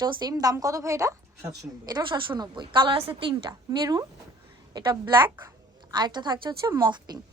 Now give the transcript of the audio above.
এটাও সেম দাম কত ভাই এটা? 790। এটাও 790। কালার আছে তিনটা, মেরুন, এটা ব্ল্যাক, আর একটা থাকছে হচ্ছে মফ পিঙ্ক।